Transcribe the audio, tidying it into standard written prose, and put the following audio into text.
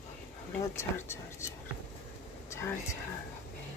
Lord, char, char, char. Char, char.